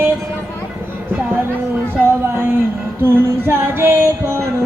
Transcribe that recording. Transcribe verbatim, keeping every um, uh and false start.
সারো সবাই নতুন সাজে পরো।